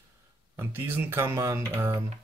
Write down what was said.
An diesen kann man